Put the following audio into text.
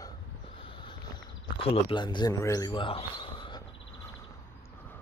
The colour blends in really well.